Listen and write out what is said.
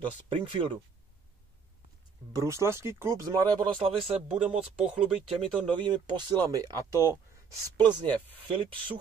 Do Springfieldu. Bruslařský klub z Mladé Boleslavi se bude moct pochlubit těmito novými posilami, a to z Plzně Filip.